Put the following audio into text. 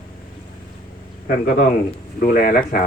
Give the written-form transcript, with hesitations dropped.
ท่านก็ต้องดูแลรักษา